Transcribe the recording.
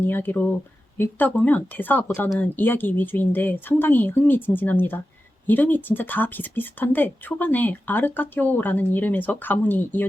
이야기로 읽다 보면 대사보다는 이야기 위주인데 상당히 흥미진진합니다. 이름이 진짜 다 비슷비슷한데 초반에 아르카티오라는 이름에서 가문이